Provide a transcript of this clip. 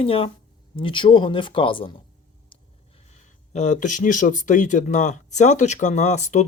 Нічого не вказано. Точніше, от стоїть одна цяточка на 100.